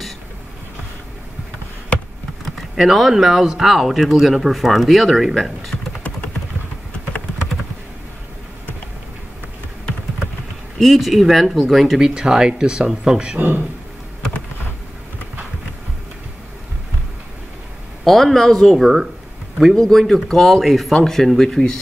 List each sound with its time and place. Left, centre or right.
2.4 s speech: centre
10.8 s speech: centre
12.1 s speech: centre
18.0 s a man's voice: centre
18.7 s speech: centre
19.7 s speech: centre